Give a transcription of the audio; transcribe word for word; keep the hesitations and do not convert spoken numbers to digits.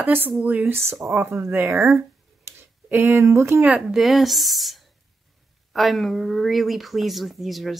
This loose off of there. And looking at this, I'm really pleased with these results.